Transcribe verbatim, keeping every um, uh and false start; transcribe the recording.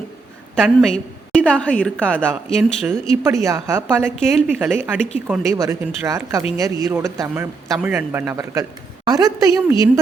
தன்மை புதிதாக இருக்காதா என்று இப்படியாக பல கேள்விகளை அடுக்கிக் கொண்டே வருகின்றார் கவிஞர் ஈரோடு தமிழ் தமிழன்பன் அவர்கள். அறத்தையும் இன்ப.